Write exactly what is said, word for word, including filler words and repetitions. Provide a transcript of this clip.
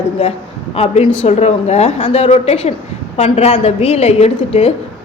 அப்படின்னு சொல்கிறவங்க அந்த ரொட்டேஷன் பண்ணுற அந்த வீலை எடுத்துகிட்டு.